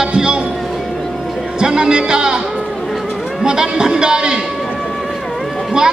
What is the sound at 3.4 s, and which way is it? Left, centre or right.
Speech, centre.